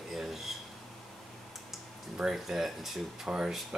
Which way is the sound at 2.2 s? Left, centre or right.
Centre.